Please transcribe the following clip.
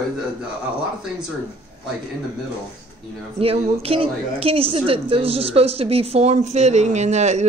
A lot of things are like in the middle, you know. Yeah, well, Kenny said that those are supposed to be form-fitting and that